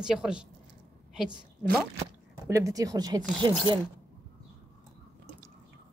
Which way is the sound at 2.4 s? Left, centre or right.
Centre.